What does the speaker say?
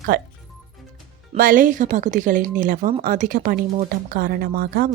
மலையக பகுதிகளில் நிலவும் அதிக பனிமூட்டம் காரணமாக